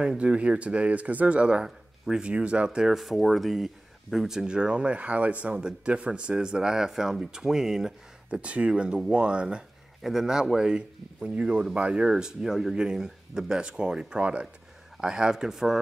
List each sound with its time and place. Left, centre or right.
0.2 s speech: right
2.9 s speech: centre
4.5 s speech: centre
8.4 s speech: right
10.0 s speech: centre
11.2 s speech: right; by 15.8 s centre